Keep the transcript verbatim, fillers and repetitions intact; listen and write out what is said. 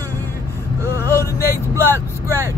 On the next block, scratch.